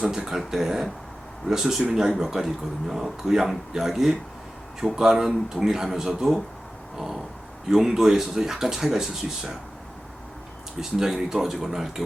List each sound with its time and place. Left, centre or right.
0.0 s speech: centre
0.3 s speech: centre
6.9 s a sound: centre
7.7 s speech: centre
10.8 s speech: centre